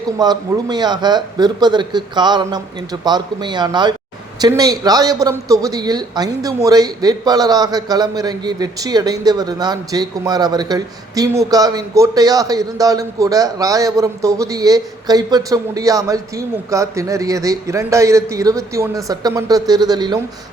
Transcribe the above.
ஜெயக்குமார் முழுமையாக வெறுப்பதற்கு காரணம் என்று பார்க்குமேயானால், சென்னை ராயபுரம் தொகுதியில் 5 முறை வேட்பாளராக களமிறங்கி வெற்றியடைந்தவர்தான் ஜெயக்குமார் அவர்கள். திமுகவின் கோட்டையாக இருந்தாலும் கூட ராயபுரம் தொகுதியே கைப்பற்ற முடியாமல் திமுக திணறியது. 2021 சட்டமன்ற தேர்தலிலும்